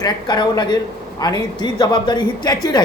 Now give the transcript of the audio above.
Track करावं लागेल आणि ती जबाबदारी ही त्याची राहील.